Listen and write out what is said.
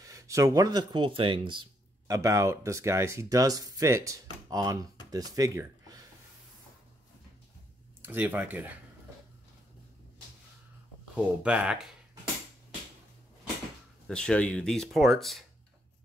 So one of the cool things about this guy is he does fit on this figure. Let's see if I could pull back to show you these ports.